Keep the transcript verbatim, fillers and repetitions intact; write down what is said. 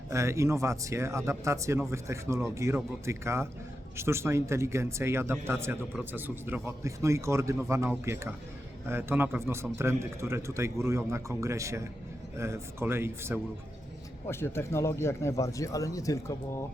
Innowacje, adaptacje nowych technologii, robotyka, sztuczna inteligencja i adaptacja do procesów zdrowotnych, no i koordynowana opieka. To na pewno są trendy, które tutaj górują na kongresie w Korei, w Seulu. Właśnie technologie jak najbardziej, ale nie tylko, bo